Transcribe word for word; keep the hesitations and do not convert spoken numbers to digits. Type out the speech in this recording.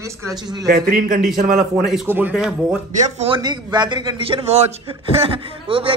Scratches नहीं। बेहतरीन condition वाला फोन है, इसको बोलते हैं वॉच। भैया फोन नहीं, बेहतरीन कंडीशन वॉच। वो।